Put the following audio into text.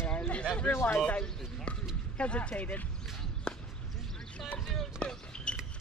I just realized I hesitated. 5-0-2.